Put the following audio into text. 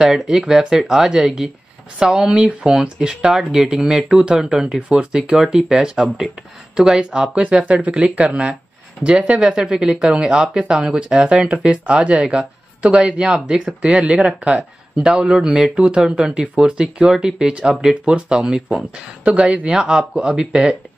Side एक website आ जाएगी, Xiaomi phones start getting May 2024 security patch update। तो guys आपको इस वेबसाइट पे क्लिक करना है। जैसे वेबसाइट पे क्लिक करोगे आपके सामने कुछ ऐसा इंटरफेस आ जाएगा। तो गाइस यहाँ आप देख सकते हैं लिख रखा है download May 2024 security patch update for Xiaomi phone। तो गाइस यहाँ आपको अभी